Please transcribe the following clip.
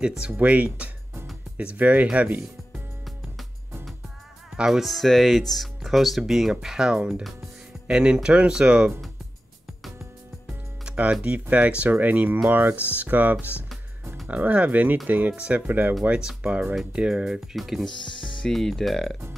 Its weight is very heavy. I would say it's close to being a pound. And in terms of defects or any marks, scuffs, I don't have anything except for that white spot right there, if you can see that.